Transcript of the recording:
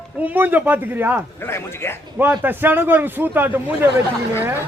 உன் மூஞ்ச பாத்துக்கிறியா? என்னடா என் மூஞ்சிக்கு? வாத்த சனக்கு ஒரு சூத்தாட்டு மூஞ்ச வச்சுக்கின்னு.